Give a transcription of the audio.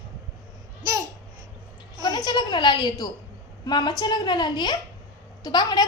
कोणाच्या लग्नाला आली आहे तू? मामाच्या लग्नाला आली आहे तू? बांगड्या.